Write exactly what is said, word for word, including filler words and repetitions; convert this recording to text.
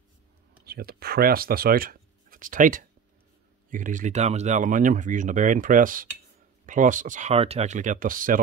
So you have to press this out. If it's tight, you could easily damage the aluminium if you're using a bearing press. Plus, it's hard to actually get this set up.